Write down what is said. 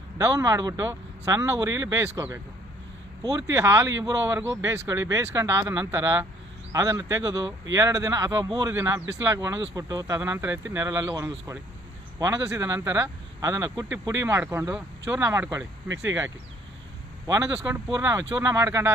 Down ಮಾಡಿಬಿಟ್ಟು ಸಣ್ಣ ಉರಿಯಲ್ಲಿ ಬೇಯಿಸ್ಕೋಬೇಕು. ಪೂರ್ತಿ ಹಾಲು ಇಂಬುರೋವರೆಗೂ ಬೇಯಿಸ್ಕೊಳ್ಳಿ. ಬೇಯಿಸ್ಕೊಂಡಾದ ನಂತರ ಅದನ್ನು ತೆಗೆದು 2 ದಿನ ಅಥವಾ 3 ದಿನ ಬಿಸಿಲಾಗಿ ಒಣಗಿಸ್ಬಿಟ್ಟು ತದನಂತರ ಎತ್ತಿ ನೆರಳಲ್ಲಿ ಒಣಗಿಸ್ಕೊಳ್ಳಿ. ಒಣಗಿಸಿದ ನಂತರ ಅದನ್ನು ಕುಟ್ಟಿ ಪುಡಿ ಮಾಡಿಕೊಂಡು ಚೂರ್ಣ ಮಾಡ್ಕೊಳ್ಳಿ. ಮಿಕ್ಸಿಗೆ ಹಾಕಿ ಒಣಗಿಸ್ಕೊಂಡು ಪೂರ್ಣ ಚೂರ್ಣ ಮಾಡ್ಕೊಂಡು.